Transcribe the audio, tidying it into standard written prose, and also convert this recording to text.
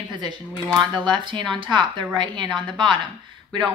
Position. We want the left hand on top, the right hand on the bottom. We don't